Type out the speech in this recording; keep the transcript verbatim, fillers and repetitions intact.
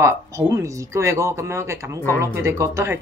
話好唔宜居嘅嗰個咁樣嘅感覺咯。佢哋覺得係。